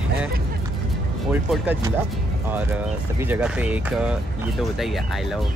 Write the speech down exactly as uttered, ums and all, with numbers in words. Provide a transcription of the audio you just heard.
है old fort का झूला और सभी जगह पे एक ये तो होता ही है I love.